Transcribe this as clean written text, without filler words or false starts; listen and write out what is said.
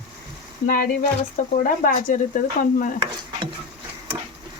నాడీ వ్యవస్థ కూడా బాగా జరుగుతుంది. కొంతమంది.